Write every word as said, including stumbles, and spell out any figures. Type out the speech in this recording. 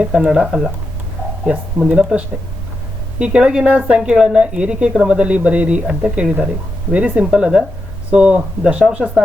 ಕನ್ನಡ ಅಲ್ಲ. ಎಸ್, ಮುಂದಿನ ಪ್ರಶ್ನೆ. ಈ ಕೆಳಗಿನ ಸಂಖ್ಯೆಗಳನ್ನು ಏರಿಕೆ ಕ್ರಮದಲ್ಲಿ ಬರೆಯಿರಿ ಅಂತ ಕೇಳಿದ್ದಾರೆ. ವೆರಿ ಸಿಂಪಲ್ ಅದ. ಸೊ ದಶಾಂಶ ಸ್ಥಾನ.